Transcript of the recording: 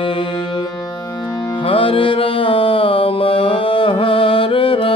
Hare Rama, Hare.